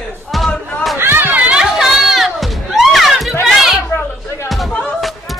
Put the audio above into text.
Oh no. I don't do rain.